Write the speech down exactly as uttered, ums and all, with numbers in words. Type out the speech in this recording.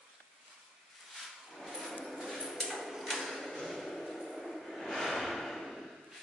(no speech)